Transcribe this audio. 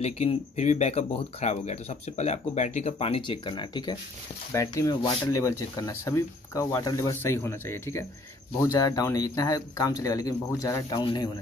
लेकिन फिर भी बैकअप बहुत ख़राब हो गया। तो सबसे पहले आपको बैटरी का पानी चेक करना है, ठीक है। बैटरी में water level check करना है, सभी का वाटर लेवल सही होना चाहिए, ठीक है। बहुत ज़्यादा डाउन नहीं, इतना है काम चलेगा, लेकिन बहुत ज़्यादा डाउन नहीं होना।